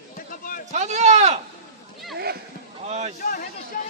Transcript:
찬우야! 아, 시원해, 시원해.